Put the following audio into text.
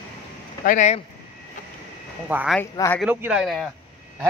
Đây nè em. Không phải, là hai cái nút dưới đây nè.